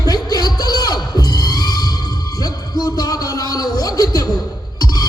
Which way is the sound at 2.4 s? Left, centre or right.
Left.